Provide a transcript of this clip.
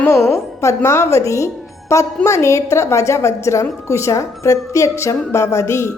നമോ പത്മാവതി പത്മനേത്ര വജവജ്രം കുശ പ്രത്യക്ഷം ഭവതി.